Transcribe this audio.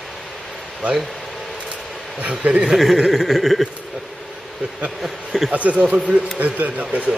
Vai. Carina. Aspetta,